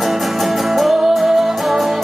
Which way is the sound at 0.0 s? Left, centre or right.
Centre.